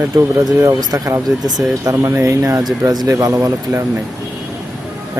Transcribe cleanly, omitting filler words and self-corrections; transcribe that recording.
একটু ব্রাজিলের অবস্থা খারাপ যাইতেছে, তার মানে এই না যে ব্রাজিলে ভালো ভালো প্লেয়ার নেই।